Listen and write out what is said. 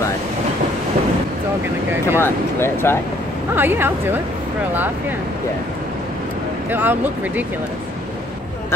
It's all gonna go down. Come on, let's try. Oh yeah, I'll do it for a laugh, yeah. Yeah. I'll look ridiculous.